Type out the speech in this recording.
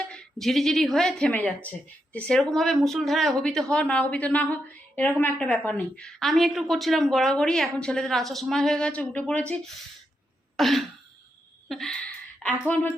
ঝিরিঝিরি হয়ে থেমে যাচ্ছে। যে সেরকমভাবে মুষলধারায় হবি তো হ, না হবি তো না হ, এরকম একটা ব্যাপার নেই। আমি একটু করছিলাম গড়াগড়ি, এখন ছেলেদের আসার সময় হয়ে গেছে, উঠে পড়েছি। এখন।